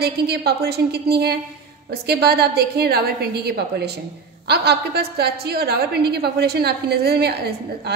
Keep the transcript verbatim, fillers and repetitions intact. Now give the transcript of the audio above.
देखें कि पॉपुलेशन कितनी है, उसके बाद आप देखें रावलपिंडी की पॉपुलेशन। अब आपके पास कराची और रावलपिंडी की पॉपुलेशन आपकी नज़र में।